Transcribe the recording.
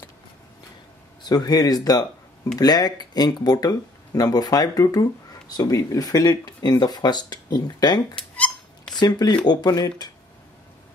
So here is the black ink bottle number 522. So we will fill it in the first ink tank. Simply open it.